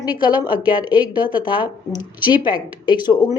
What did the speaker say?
ની કલમ 11(1)(ડ) તથા જીપેક્ટ 119.